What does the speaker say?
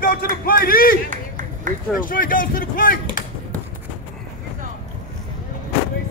Go to the plate, E. 3-2. Make sure he goes to the plate.